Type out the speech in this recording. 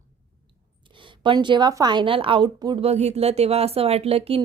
पण जेव्हा final output बघितलं तेव्हा असं वाटलं की.